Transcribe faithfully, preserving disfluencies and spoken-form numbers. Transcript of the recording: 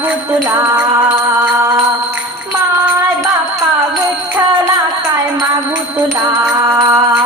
तुला? माय बापा विठ्ठला, काय मागू तुला?